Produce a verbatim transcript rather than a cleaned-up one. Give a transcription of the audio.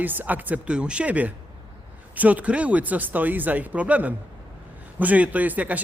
Akceptują siebie? Czy odkryły, co stoi za ich problemem? Może to jest jakaś